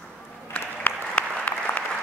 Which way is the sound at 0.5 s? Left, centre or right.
Left.